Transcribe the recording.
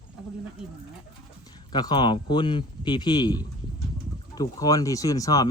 เอาพอดีมันอิ่มแล้ว ก็ขอบคุณพี่ๆ ทุกคนที่ชื่นชอบ